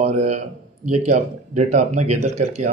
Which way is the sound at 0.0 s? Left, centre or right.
Right.